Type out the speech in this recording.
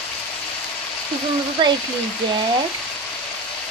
Tuzumuzu da ekleyeceğiz.